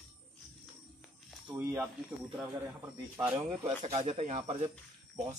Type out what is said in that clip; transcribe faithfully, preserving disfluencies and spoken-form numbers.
तो ये आप जो चबूतरा वगैरह यहाँ पर देख पा रहे होंगे, तो ऐसा कहा जाता है यहाँ पर जब बहुत।